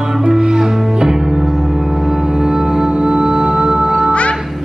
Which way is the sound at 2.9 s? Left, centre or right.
Right.